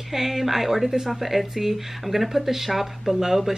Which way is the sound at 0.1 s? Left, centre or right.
Centre.